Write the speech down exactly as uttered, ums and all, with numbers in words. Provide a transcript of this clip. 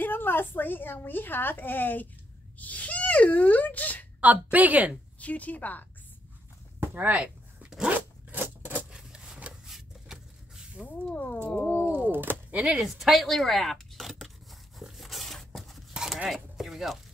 And Leslie, and we have a huge, A biggin Q T box. All right. Ooh. Ooh. And it is tightly wrapped. All right, here we go.